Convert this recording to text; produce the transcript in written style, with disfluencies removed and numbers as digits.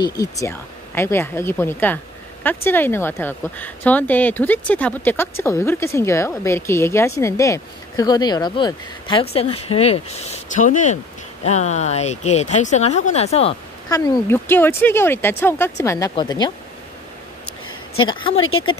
있죠. 아이고야, 여기 보니까 깍지가 있는 것 같아갖고 저한테 도대체 다부때 깍지가 왜 그렇게 생겨요? 뭐 이렇게 얘기하시는데, 그거는 여러분 다육생활을 저는 이게 다육생활 하고 나서 한 6개월 7개월 있다 처음 깍지 만났거든요. 제가 아무리 깨끗.